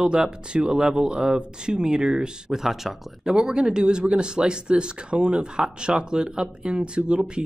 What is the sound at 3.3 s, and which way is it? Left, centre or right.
Speech, right.